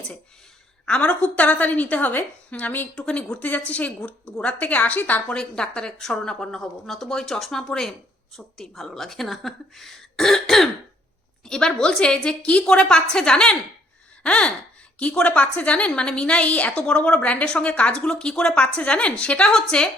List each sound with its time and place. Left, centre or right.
0.9 s a woman's voice: left
3.1 s a woman's voice: centre
3.4 s a woman's voice: left
5.4 s a woman's voice: centre